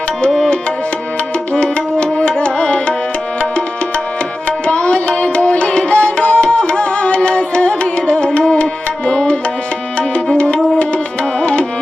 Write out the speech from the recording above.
ಲೋಲ ಶ್ರೀ ಗುರುರಾಯ. ಬಾಲೆಗೊಲಿದನು ಹಾಲ ಸವಿದನು ಲೋಲ ಶ್ರೀ ಗುರು ಸ್ವಾಮಿ.